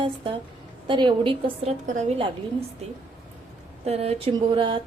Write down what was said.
असता तर एवढी कसरत करावी लागली नसती. तर चिंबोरा.